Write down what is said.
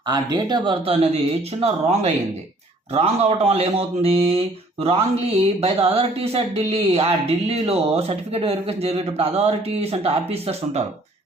ఆ date of birth అనేది చిన్న రాంగ్ అయ్యింది. రాంగ్ అవ్వటం వల్ల ఏమవుతుంది? Wrongly by the authorities at Delhi. ఆ ఢిల్లీలో సర్టిఫికేట్ వెరిఫికేషన్ జరిగేటప్పుడు అథారిటీస్ అంటే ఆఫీసర్స్ ఉంటారు.